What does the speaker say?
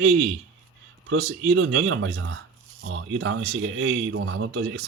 A 플러스 1은 0이란 말이잖아. 이 다항식의 A로 나눴더니 x.